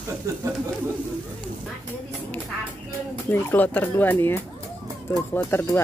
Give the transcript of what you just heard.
Nih kloter 2 nih ya. Tuh kloter 2.